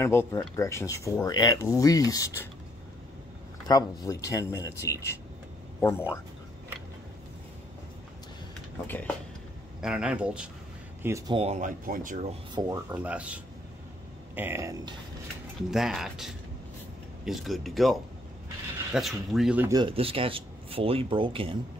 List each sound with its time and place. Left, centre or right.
0.0 s speech: centre
3.6 s speech: centre
8.8 s speech: centre
9.8 s speech: centre; by 12.3 s right
12.5 s speech: centre
15.7 s speech: centre
18.9 s speech: centre; by 21.5 s right